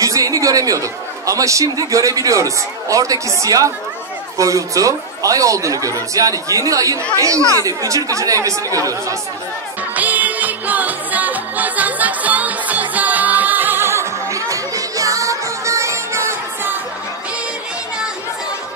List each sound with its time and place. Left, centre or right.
0.0 s speech: right
9.9 s music: centre